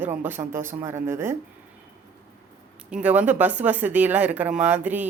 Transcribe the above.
ரொம்ப சந்தோஷமாக இருந்தது. இங்கே வந்து பஸ் வசதியெல்லாம் இருக்கிற மாதிரி.